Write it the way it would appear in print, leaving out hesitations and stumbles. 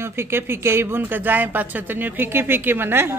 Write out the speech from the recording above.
फीके फीके ही उनके जाए पाछे तो न्यू फीकी फीकी मन्ने।